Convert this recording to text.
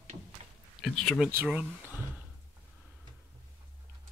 Instruments are on.